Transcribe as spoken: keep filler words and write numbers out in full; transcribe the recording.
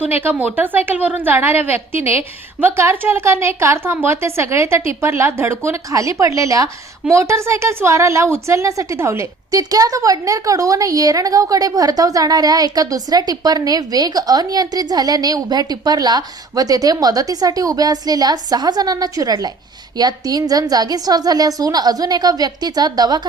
एका मोटरसायकलवरून जाणाऱ्या व्यक्तीने व कार चालकाने कार थांबवत ते सगळे त्या टिप्परला धडकून खाली पडलेल्या मोटरसायकल स्वाराला उचलण्यासाठी धावले. तितक्यात वडनेरकडून येरणगावकडे भरधाव जाणाऱ्या एका दुसऱ्या टिप्परने वेग अनियंत्रित झाल्याने उभ्या टिप्परला व तेथे मदतीसाठी उभ्या असलेल्या सहा जणांना चिरडलाय. यात तीन जण जागीच ठार झाले असून अजून एका व्यक्तीचा दवाखान्यात.